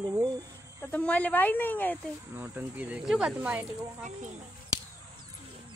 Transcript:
तो तुम मोबाइल भाई नहीं गए थे। नौटंकी देख। जो का तुम्हारे को आँखी में।